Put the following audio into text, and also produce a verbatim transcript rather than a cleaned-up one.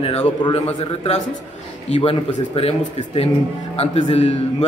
Generado problemas de retrasos y bueno, pues esperemos que estén antes del nueve.